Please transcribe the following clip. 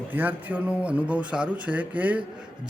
વિદ્યાર્થીઓનો અનુભવ સારું છે કે.